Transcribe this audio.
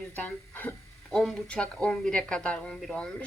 Yüzden 10.30 11'e kadar 11 olmuş.